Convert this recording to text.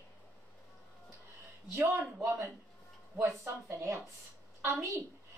Yon woman was something else. I mean,